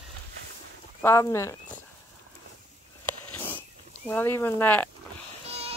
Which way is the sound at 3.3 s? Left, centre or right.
Centre.